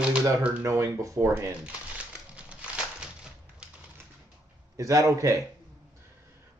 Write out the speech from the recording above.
Without her knowing beforehand. Is that okay?